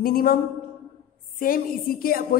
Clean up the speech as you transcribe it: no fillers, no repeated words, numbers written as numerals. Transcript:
Minimum, same इसी के opposite.